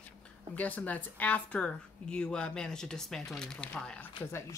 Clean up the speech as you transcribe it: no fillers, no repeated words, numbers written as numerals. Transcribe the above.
I'm guessing that's after you manage to dismantle your papaya, because that usually